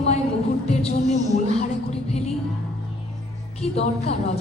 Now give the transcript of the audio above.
মুহূর্তের জন্য মন হারা করে ফেলি? কি দরকার?